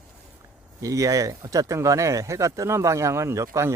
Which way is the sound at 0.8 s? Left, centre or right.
Right.